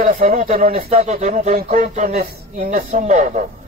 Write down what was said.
Della salute non è stato tenuto in conto in nessun modo.